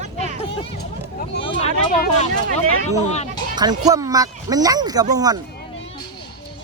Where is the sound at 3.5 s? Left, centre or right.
Centre.